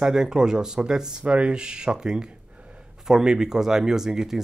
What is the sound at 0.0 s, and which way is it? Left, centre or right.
Speech, centre.